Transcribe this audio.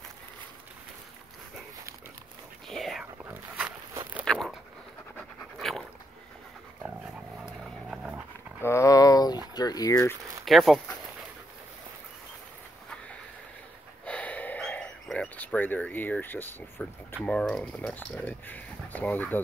Yeah. Oh, your ears. Careful. I'm gonna have to spray their ears just for tomorrow and the next day. As long as it doesn't.